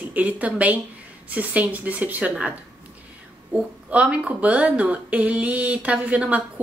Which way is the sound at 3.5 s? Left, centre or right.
Right.